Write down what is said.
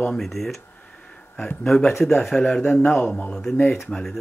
Edir. Növbəti dəfələrdən nə almalıdır, nə etməlidir?